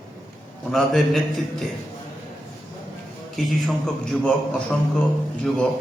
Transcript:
ওনাদের নেতৃত্বে কিছু সংখ্যক যুবক, অসংখ্য যুবক।